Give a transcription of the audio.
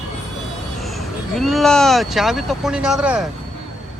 ಇಲ್ಲ, ಚಾವಿ ತಕೊಂಡಿನಿ ಆದ್ರೆ.